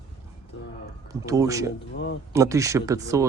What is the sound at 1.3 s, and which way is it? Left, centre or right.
Speech, centre.